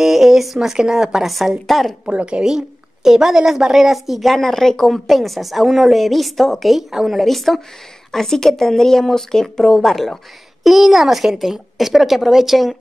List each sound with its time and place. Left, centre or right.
0.0 s speech: centre
1.7 s a woman's voice: centre
2.0 s a woman's voice: right
2.4 s a woman's voice: centre
10.6 s a woman's voice: centre